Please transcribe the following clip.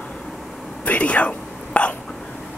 Video. Oh.